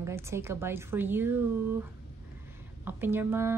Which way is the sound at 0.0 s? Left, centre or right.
Centre.